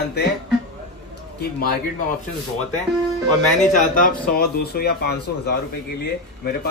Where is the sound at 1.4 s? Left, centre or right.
Left.